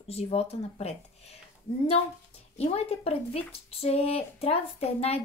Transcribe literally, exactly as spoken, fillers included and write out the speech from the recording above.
живота напред. Но имайте предвид, че трябва да сте една и